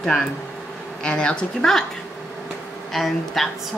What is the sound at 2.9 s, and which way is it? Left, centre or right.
Speech, centre.